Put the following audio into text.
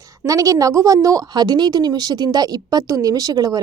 ನನಗೆ ನಗುವನ್ನು 15 ನಿಮಿಷದಿಂದ 20 ನಿಮಿಷಗಳವರೆಗೆ.